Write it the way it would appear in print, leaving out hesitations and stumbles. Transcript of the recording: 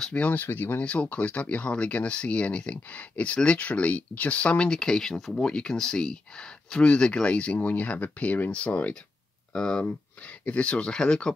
To be honest with you, when it's all closed up, you're hardly going to see anything. It's literally just some indication for what you can see through the glazing when you have a peer inside. If this was a helicopter